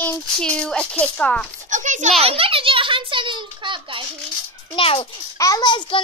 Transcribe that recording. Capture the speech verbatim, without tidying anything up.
Into a kick-off. Now- Okay, so I'm gonna do a handstand and crab, guys. Now, Ella is going.